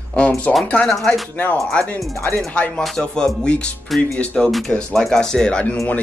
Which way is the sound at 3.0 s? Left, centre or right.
Centre.